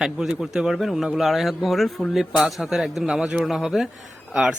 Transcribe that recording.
Side বর্দি করতে পারবেন। ওড়নাগুলো 2.5 হাত বহরের, ফুললি 5 হাতের একদম নামাজ ওড়না হবে। আর